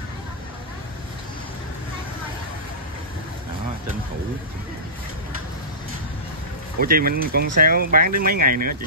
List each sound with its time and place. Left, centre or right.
6.8 s speech: right